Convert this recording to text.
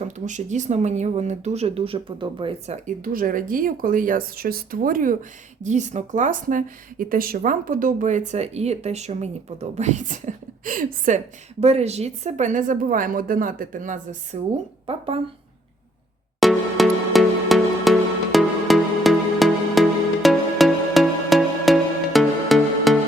Тому що дійсно мені вони дуже-дуже подобаються. І дуже радію, коли я щось створюю дійсно класне, і те, що вам подобається, і те, що мені подобається. Все, бережіть себе, не забуваємо донатити на ЗСУ. Па-па!